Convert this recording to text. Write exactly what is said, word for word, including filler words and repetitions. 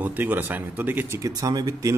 भौतिक और रसायन में। तो देखिए चिकित्सा में भी तीन।